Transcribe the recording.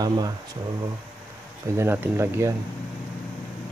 So pwede natin lagyan.